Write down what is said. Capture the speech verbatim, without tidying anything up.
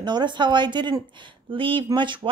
Notice how I didn't leave much white.